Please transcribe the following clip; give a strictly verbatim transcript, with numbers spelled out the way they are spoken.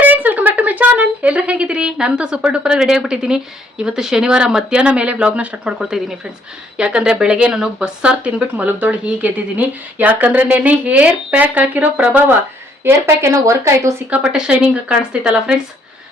Friends, welcome back to my channel. ಎಲ್ಲರೂ ಹೇಗಿದ್ದೀರಿ? ನಾನಂತೂ super duper ready ಆಗಿಬಿಟ್ಟಿದ್ದೀನಿ. ಇವತ್ತು ಶನಿವಾರ ಮಧ್ಯಾಹ್ನ ಮೇಲೆ ವ್ಲಾಗ್ನ ಸ್ಟಾರ್ಟ್ ಮಾಡ್ಕೊಳ್ತಾ ಇದ್ದೀನಿ ಫ್ರೆಂಡ್ಸ್. ಯಾಕಂದರೆ ಬೆಳಗ್ಗೆ ನಾನು ಬಸ್ಸಾರು ತಿನ್ಬಿಟ್ಟು ಮಲಗ್ದೋಳು ಹೀಗೆ ಎದ್ದಿದ್ದೀನಿ. ಯಾಕಂದರೆ ನೆನ್ನೆ ಹೇರ್ ಪ್ಯಾಕ್ ಹಾಕಿರೋ ಪ್ರಭಾವ, ಹೇರ್ ಪ್ಯಾಕ್ ಏನೋ ವರ್ಕ್ ಆಯಿತು, ಸಿಕ್ಕಾಪಟ್ಟೆ ಶೈನಿಂಗ್ ಕಾಣಿಸ್ತೈತಲ್ಲ ಫ್ರೆಂಡ್ಸ್.